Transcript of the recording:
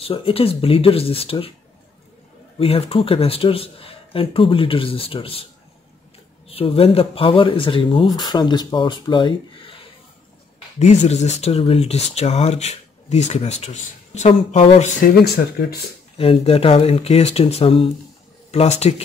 So it is bleeder resistor. We have two capacitors and two bleeder resistors. So when the power is removed from this power supply, these resistors will discharge these capacitors. Some power saving circuits and that are encased in some plastic.